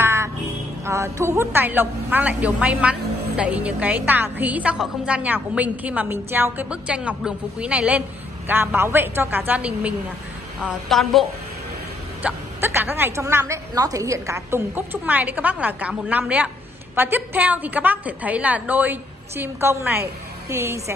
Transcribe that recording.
Thu hút tài lộc, mang lại điều may mắn, đẩy những cái tà khí ra khỏi không gian nhà của mình khi mà mình treo cái bức tranh ngọc đường phú quý này lên, cả bảo vệ cho cả gia đình mình toàn bộ tất cả các ngày trong năm đấy. Nó thể hiện cả tùng cúc trúc mai đấy các bác, là cả một năm đấy ạ. Và tiếp theo thì các bác thể thấy là đôi chim công này thì sẽ